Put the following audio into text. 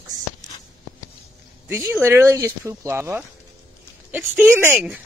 Did you literally just poop lava? It's steaming!